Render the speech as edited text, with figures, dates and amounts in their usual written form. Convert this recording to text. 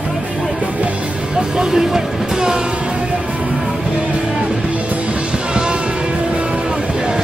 Anyway, don't care. I'm closing anyway. I don't care. I don't care.